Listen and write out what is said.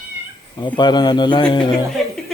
Oh, parang ano lang yun. Oh.